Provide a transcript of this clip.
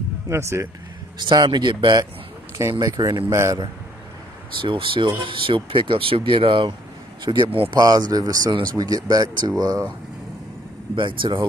That's it. It's time to get back. Can't make her any madder. She'll pick up. She'll get more positive as soon as we get back to the hotel.